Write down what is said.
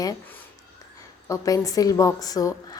Pencil box.